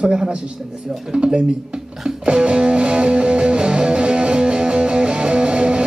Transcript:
そういう話してるんですよ、レミ。